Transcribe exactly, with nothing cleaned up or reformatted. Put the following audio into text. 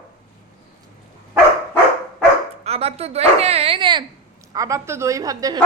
আবার তো দই নে, এই নে। আবার তো দই ভাত দেখে।